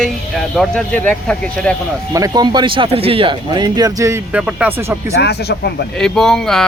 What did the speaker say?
এই দরজার যে র্যাক থাকে সেটা এখনো আছে। মানে কোম্পানির সাথে যে ইয়া, মানে ইন্ডিয়ার যে ব্যাপারটা আছে সবকিছু যা আছে সব কোম্পানি। এবং।